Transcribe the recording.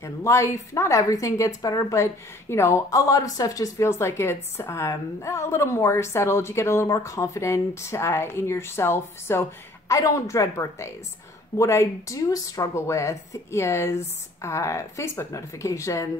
in life. Not everything gets better, but you know, a lot of stuff just feels like it's a little more settled. You get a little more confident in yourself. So I don't dread birthdays. What I do struggle with is Facebook notifications.